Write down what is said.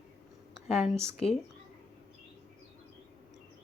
హ్యాండ్స్కి.